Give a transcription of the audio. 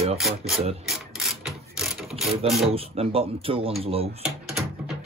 Off, like I said. Just leave them loose, them bottom two ones loose.